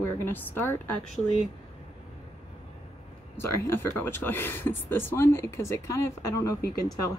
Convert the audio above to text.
We're gonna start actually, sorry, I forgot which color it's this one, because it kind of, I don't know if you can tell